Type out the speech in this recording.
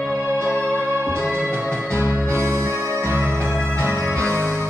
(no speech)